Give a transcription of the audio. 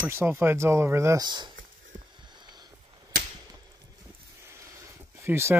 Persulfides all over this. A few